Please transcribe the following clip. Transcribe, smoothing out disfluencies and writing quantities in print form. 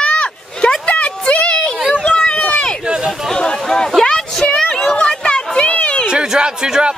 Get that D! You want it! Yeah, Chew, you want that D! Two drop, two drop.